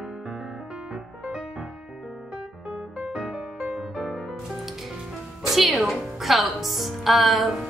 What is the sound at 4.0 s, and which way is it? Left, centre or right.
Music, centre.